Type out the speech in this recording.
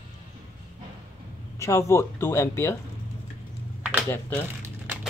12 volt 2 ampere adapter.